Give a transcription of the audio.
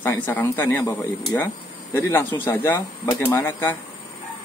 Sangat disarankan ya Bapak Ibu ya. Jadi langsung saja bagaimanakah